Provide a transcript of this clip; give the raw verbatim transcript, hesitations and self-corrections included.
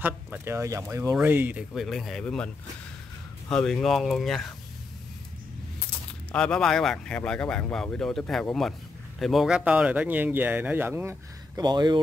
Thích mà chơi dòng Ivory thì có việc liên hệ với mình, hơi bị ngon luôn nha. Rồi, bye bye các bạn, hẹn gặp lại các bạn vào video tiếp theo của mình. Thì mua caster thì tất nhiên về nó vẫn cái bộ Ivory.